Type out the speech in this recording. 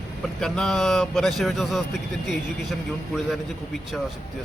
पण त्यांना बऱ्याचशा वेळेस असं असतं की त्यांची एज्युकेशन घेऊन पुढे जाण्याची खूप इच्छा शक्ती.